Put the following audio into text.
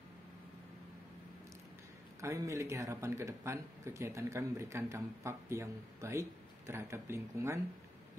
Kami memiliki harapan ke depan, kegiatan kami memberikan dampak yang baik terhadap lingkungan.